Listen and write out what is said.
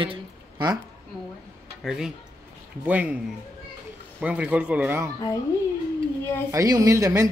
¿Ah? Aquí. Buen frijol colorado. Ahí, es. Ahí humildemente.